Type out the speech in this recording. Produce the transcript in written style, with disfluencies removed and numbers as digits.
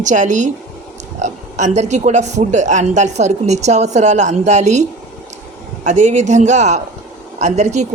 అందరికీ కూడా ఫుడ్ అందాలి, సరుకు నిత్యావసరాలు అందాలి. అదేవిధంగా అందరికీ.